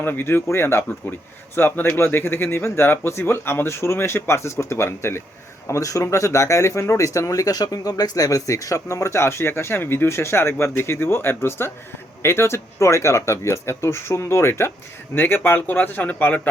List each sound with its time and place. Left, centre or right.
0.0 s speech: left